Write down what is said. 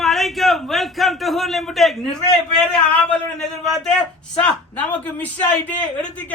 அலைக்கும், welcome to ஹூர்லிம் boutique. நிறைய பேர் ஆவலுடன் எதிர்பார்த்து நமக்கு மிஸ் ஆயிட்டு எடுத்து.